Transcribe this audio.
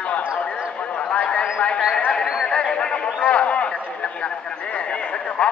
บายใจ บายใจนะ ได้ครับผมรอดจะเป็นลำดับกันเด้อ เจ้าของ